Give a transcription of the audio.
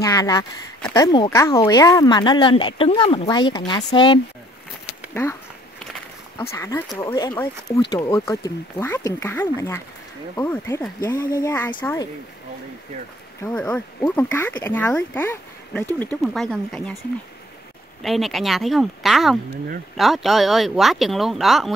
Nhà là tới mùa cá hồi á mà nó lên đẻ trứng á, mình quay cho cả nhà xem. Đó. Ông xã nói trời ơi em ơi, ui trời ơi coi chừng quá chừng cá luôn cả nhà. Ôi thấy rồi, yeah, yeah, yeah, I saw it. Trời ơi, ui con cá kìa cả nhà ơi, cá. Đợi chút mình quay gần cả nhà xem này. Đây này cả nhà thấy không? Cá không? Đó, trời ơi, quá chừng luôn. Đó.